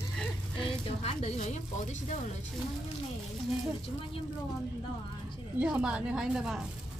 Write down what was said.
Ê, chỗ hắn đừng nói những bộ thì đâu là chúng nó như mẹ, chúng nó như luôn đâu à. Giờ mà này hay là bà.